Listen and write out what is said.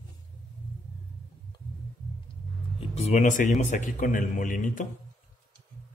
Y pues bueno, seguimos aquí con el molinito.